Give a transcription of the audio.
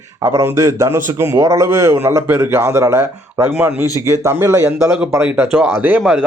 அப்புறம் வந்து தனுஷுக்கும் ஓரளவு நல்ல பேர் இருக்குது ஆந்திராவில். ரகுமான் மியூசிக்கு தமிழில் எந்த அளவுக்கு படம் ஹிட்டாச்சோ அதே மாதிரி.